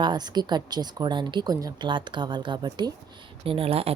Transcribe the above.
క్రాస్కి cut చేసుకోవడానికి కొంచెం cloth కావాలి కాబట్టి నేను అలా.